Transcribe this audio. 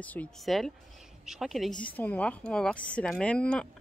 S ou XL. Je crois qu'elle existe en noir. On va voir si c'est la même.